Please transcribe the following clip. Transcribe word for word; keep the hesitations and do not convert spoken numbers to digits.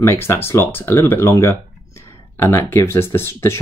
Makes that slot a little bit longer, and that gives us the, the shape.